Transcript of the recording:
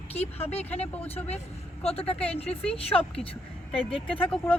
কিভাবে এখানে পৌঁছবে, কত টাকা এন্ট্রি ফি, সব কিছু। তাই দেখতে থাকো পুরো।